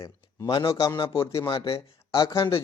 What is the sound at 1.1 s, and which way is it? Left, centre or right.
Speech, left.